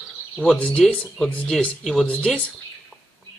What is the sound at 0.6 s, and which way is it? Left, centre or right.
Speech, centre.